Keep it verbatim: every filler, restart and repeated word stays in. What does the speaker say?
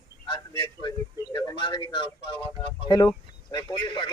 Hello.